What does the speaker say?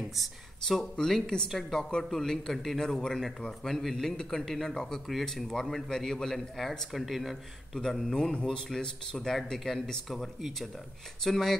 So link instruct Docker to link container over a network. When we link the container, Docker creates environment variable and adds container to the known host list so that they can discover each other. So in my